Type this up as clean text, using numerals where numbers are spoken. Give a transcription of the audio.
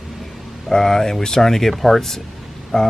And we're starting to get parts.